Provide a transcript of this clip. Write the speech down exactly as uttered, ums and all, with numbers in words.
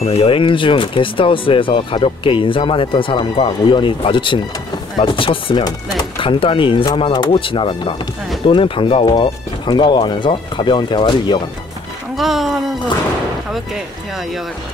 그러면 여행 중 게스트하우스에서 가볍게 인사만 했던 사람과 우연히 마주친 마주쳤으면 네. 간단히 인사만 하고 지나간다. 네. 또는 반가워 반가워하면서 가벼운 대화를 이어간다. 반가워하면서 가볍게 대화 이어갈 것 같아요.